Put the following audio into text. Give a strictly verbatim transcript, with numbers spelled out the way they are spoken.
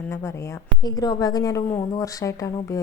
തന്നെ പറയാം. ഈ ഗ്രോ ബാഗ് ഞാനൊരു മൂന്ന് വർഷമായിട്ടാണ് ഉപയോഗിക്കുന്നത്.